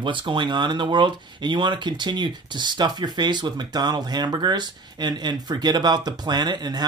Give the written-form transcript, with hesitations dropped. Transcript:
What's going on in the world, and you want to continue to stuff your face with McDonald's hamburgers and forget about the planet and